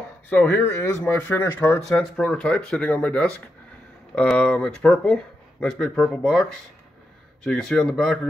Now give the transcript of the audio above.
So here is my finished HardSense prototype sitting on my desk. It's purple, nice big purple box. So you can see on the back we